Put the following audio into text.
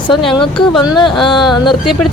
So ഞങ്ങൾക്ക് വന്ന് നിർത്തിയപ്പോഴത്തേക്കും.